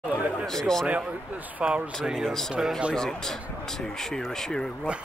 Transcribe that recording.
Gone out as far as turning inside, plays it to Shearer. Shearer right.